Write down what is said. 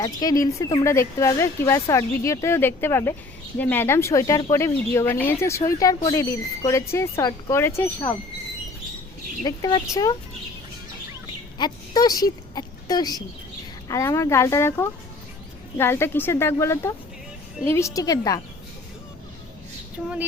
আজকে রিলসে তোমরা দেখতে পাবে কিংবা শর্ট ভিডিওতেও দেখতে পাবে যে ম্যাডাম সোয়েটার পরে ভিডিও বানিয়েছে, সোয়েটার পরে রিলস করেছে, শর্ট করেছে, সব দেখতে পাচ্ছ। এত শীত, এত শীত। আর আমার গালটা দেখো, গালটা কিসের দাগ বলো তো? লিপস্টিকের দাগ। চুমু।